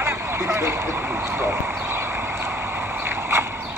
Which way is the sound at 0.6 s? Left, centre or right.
Right.